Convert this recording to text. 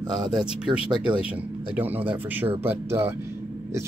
That's pure speculation. I don't know that for sure, but it's